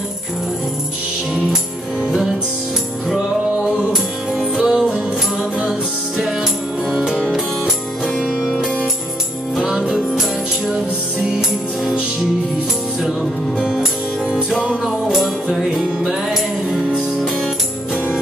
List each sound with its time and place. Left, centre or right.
3.9 s music: centre
9.6 s music: centre
14.9 s music: centre